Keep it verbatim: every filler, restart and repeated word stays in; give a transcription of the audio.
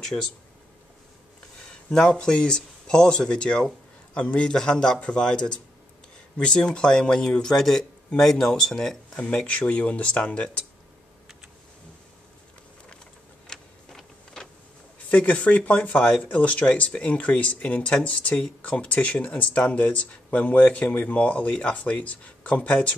Now please pause the video and read the handout provided. Resume playing when you have read it, made notes on it, and make sure you understand it. Figure three point five illustrates the increase in intensity, competition and standards when working with more elite athletes compared to